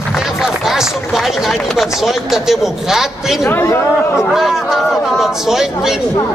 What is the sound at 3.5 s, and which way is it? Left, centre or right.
Speech, left.